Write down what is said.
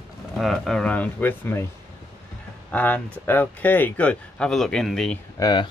around with me. And okay, good. Have a look in the